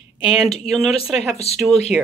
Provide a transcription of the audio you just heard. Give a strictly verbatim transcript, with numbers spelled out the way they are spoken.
And you'll notice that I have a stool here.